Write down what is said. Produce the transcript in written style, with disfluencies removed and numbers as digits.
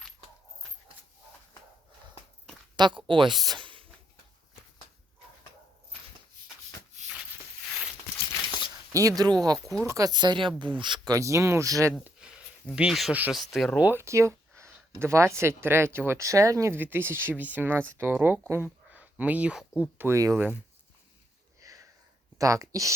Так ось. І друга курка — це рябушка. Їм уже більше 6 років. 23 червня 2018 року ми їх купили. Так, і